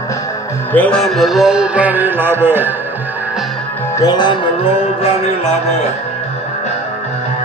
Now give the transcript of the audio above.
Well, I'm a road running lover. Well, I'm a road running lover.